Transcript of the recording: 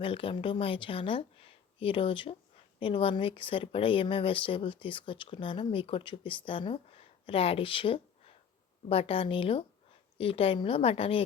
Welcome to my channel. ఈరోజు నేను 1 week సరిపడా ఏమేమి వెజిటేబుల్స్ తీసుకొచ్చుకున్నానో మీకు కూడా చూపిస్తాను. రాడిష్, బఠానీలు. ఈ టైంలో బఠానీ.